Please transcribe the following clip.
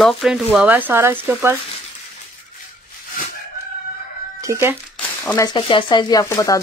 Block print हुआ हुआ है सारा इसके ऊपर, ठीक है। और मैं इसका चेस्ट साइज भी आपको बता दूं।